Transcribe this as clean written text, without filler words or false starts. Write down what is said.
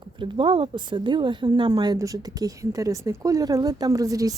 Придбала, посадила. Вона має дуже такий інтересний колір, але там розріс.